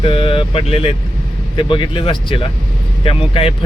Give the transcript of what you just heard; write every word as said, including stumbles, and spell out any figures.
पडलेले आहेत, ते बघितलेच असतील. त्यामुळे काय.